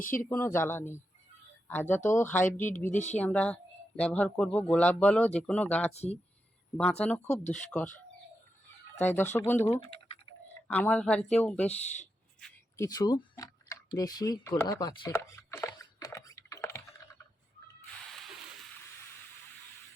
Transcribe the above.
দেশির কোনো জ্বালা নেই। আর যত হাইব্রিড বিদেশি আমরা ব্যবহার করব, গোলাপ বলো যে কোনো গাছই বাঁচানো খুব দুষ্কর। তাই দর্শক বন্ধু, আমার বাড়িতেও বেশ কিছু দেশি গোলাপ আছে।